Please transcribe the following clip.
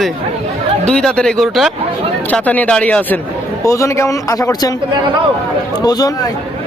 দুই দাঁতের এই গরুটা চাতা নিয়ে দাঁড়িয়ে আছেন। ওজন কেমন আশা করছেন? ওজন?